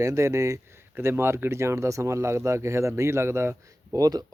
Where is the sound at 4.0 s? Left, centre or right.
Right.